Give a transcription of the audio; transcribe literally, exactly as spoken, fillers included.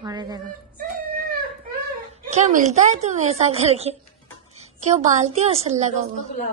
अरे देखो क्या मिलता है तुम्हें ऐसा करके, क्यों बालती हो सल्लगों को?